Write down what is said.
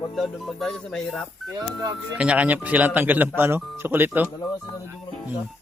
Wag daw doon magdala kasi mahirap. Kanya-kanya pa silang tanggal ng pano. Chocolate to. Dalawa sila na.